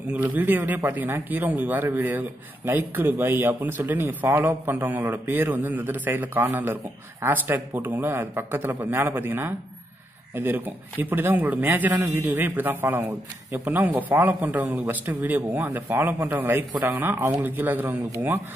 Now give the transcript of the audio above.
உங்களோட வீடியோவிலே பார்த்தீங்கன்னா கீழே உங்களுக்கு வர video liked by அப்படின்னு சொல்லிட்டு நீங்கள் ஃபாலோ பண்ணுறவங்களோட பேர் வந்து இந்த இடத்துல சைடில் கார்னரில் இருக்கும். ஹேஷ்டேக் போட்டுக்கோங்களா, அது பக்கத்தில் மேலே பார்த்தீங்கன்னா இது இருக்கும். இப்படி தான் உங்களோட மேஜரான வீடியோவே இப்படி தான் ஃபாலோ ஆகுது. எப்படின்னா உங்கள் ஃபாலோ பண்ணுறவங்களுக்கு ஃபஸ்ட்டு வீடியோ போகும். அந்த ஃபாலோ பண்ணுறவங்க லைக் போட்டாங்கன்னா அவங்களுக்கு கீழே இருக்கிறவங்களுக்கு போவோம்.